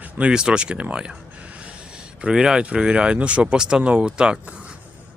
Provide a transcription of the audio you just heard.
Ну і відстрочки немає. Провіряють, провіряють. Ну що, постанову так.